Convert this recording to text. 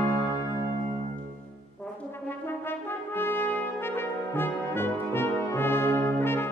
(no speech)